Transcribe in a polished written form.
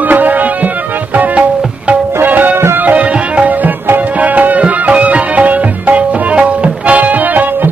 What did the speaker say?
(no speech)